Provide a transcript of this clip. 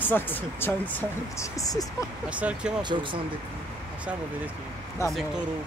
Chang Sang. Așa îl chema. Așa mă vedeți că Da, mă. Sectorul.